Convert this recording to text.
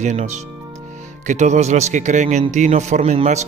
Óyenos. Que todos los que creen en ti no formen más